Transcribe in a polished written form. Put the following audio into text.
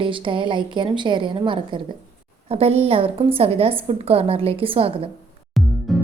ഇഷ്ടമായ ലൈക്ക് ചെയ്യാനും ഷെയർ ചെയ്യാനും മറക്കരുത്. അപ്പോൾ എല്ലാവർക്കും സവിതാസ് ഫുഡ് കോർണറിലേക്ക് സ്വാഗതം.